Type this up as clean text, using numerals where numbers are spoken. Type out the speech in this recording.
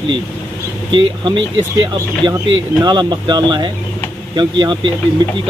कि हमें इस पे अब यहाँ पे नाला मख डालना है, क्योंकि यहाँ पे अभी मिट्टी का।